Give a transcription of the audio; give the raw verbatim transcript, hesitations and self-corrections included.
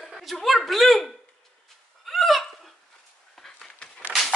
It's a water balloon.